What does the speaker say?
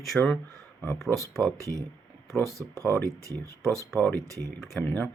Prosperity, prosperity, prosperity 이렇게 하면요.